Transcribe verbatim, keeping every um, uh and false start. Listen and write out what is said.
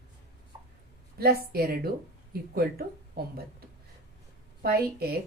Plus ಎರಡು equal to ಒಂಬತ್ತು. Pi X.